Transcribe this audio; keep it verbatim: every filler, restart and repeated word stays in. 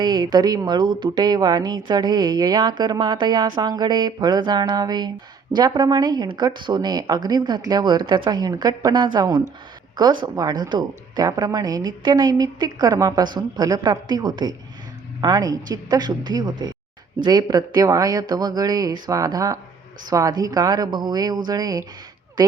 तरी मळू तुटे वाणी चढे यया कर्मा तया सांगडे फळ जाणावे. ज्याप्रमाणे हिणकट सोने अग्नीत घातल्यावर त्याचा हिणकटपणा जाऊन कस वाढतो, त्याप्रमाणे नित्यनैमित्तिक कर्मापासून फलप्राप्ती होते आणि चित्तशुद्धी होते. जे प्रत्यवाय तव गळे स्वाधा स्वाधिकार बहुवे उजळे. ते.